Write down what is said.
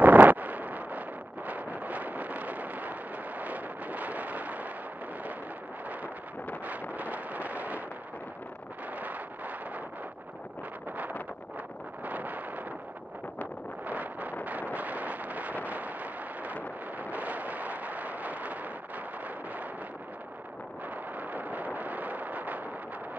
(no speech)